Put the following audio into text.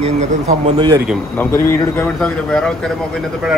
ഇങ്ങനത്തെ സംഭവം എന്ന് വിചാരിക്കും. നമുക്കൊരു വീഡിയോ എടുക്കാൻ വേണ്ടി സൗകര്യം, വേറെ ആൾക്കാരെ മൊബൈലിനകത്ത്.